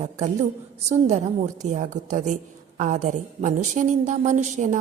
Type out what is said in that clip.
ಕಲ್ಲು ಸುಂದರ ಮೂರ್ತಿಯಾಗುತ್ತದೆ. ಆದರೆ ಮನುಷ್ಯನಿಂದ ಮನುಷ್ಯನ.